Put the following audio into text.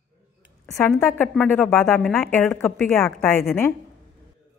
ಸಣ್ಣದಾಗಿ ಕಟ್ ಮಾಡಿರೋ ಬಾದಾಮಿನ 2 ಕಪ್ಪಿಗೆ ಹಾಕ್ತಾಯಿದ್ದೀನಿ.